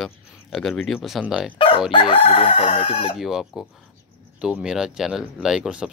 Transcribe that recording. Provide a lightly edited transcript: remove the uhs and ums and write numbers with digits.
अगर वीडियो पसंद आए और ये वीडियो इन्फॉर्मेटिव लगी हो आपको तो मेरा चैनल लाइक और सब्सक्राइब।